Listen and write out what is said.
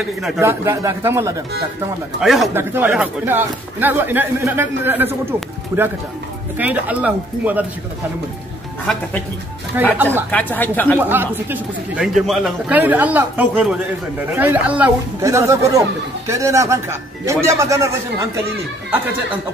Ina tara kuɗi. Dakata malladan, dakata malladan. Ayi haƙuri, ayi Dakata malladan. haƙuri. Ina zuwa, ina Sokoto, ku dakata. Kai da Allah, hukuma za ta shiga tsakanin mu da kai. Haka take. Kai da Allah. Ka ci haƙƙin al'umma. Hukuma, a'a, ku sake shi, ku sake shi. Dan girman Allah. Kai da Allah. Kau kai wajen 'yan sanda dan. Kai da Allah, hukuma Kai dan za ta shiga Sokoto, kai dai na san ka. In dai maganar rashin hankali ne aka ce dan.